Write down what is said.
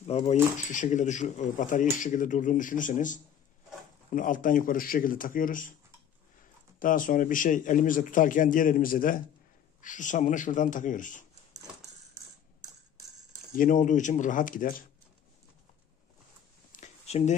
Lavaboyu şu şekilde bataryayı şu şekilde durduğunu düşünürseniz bunu alttan yukarı şu şekilde takıyoruz. Daha sonra bir şey elimizle tutarken diğer elimizle de şu samını şuradan takıyoruz. Yeni olduğu için bu rahat gider. Şimdi.